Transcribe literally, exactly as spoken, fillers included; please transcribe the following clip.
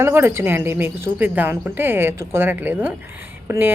కూడా వచ్చినాయండి, మీకు చూపిద్దాం అనుకుంటే కుదరట్లేదు. ఇప్పుడు.